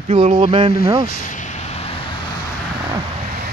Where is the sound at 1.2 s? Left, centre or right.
Left.